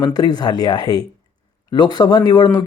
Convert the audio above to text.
मंत्री झाले आहे. लोकसभा निवडणुकीत.